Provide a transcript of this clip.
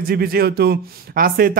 GB যেহেতু আছে।